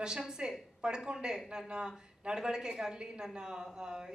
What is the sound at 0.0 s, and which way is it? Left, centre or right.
A woman's voice, centre.